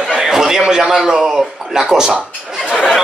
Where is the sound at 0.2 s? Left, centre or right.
Centre.